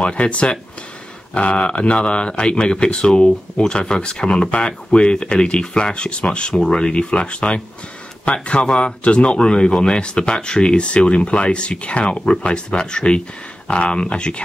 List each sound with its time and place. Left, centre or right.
0.0 s speech: left